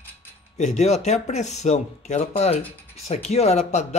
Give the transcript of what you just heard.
Perdeu até a pressão, que era para isso aqui, ó, era para dar.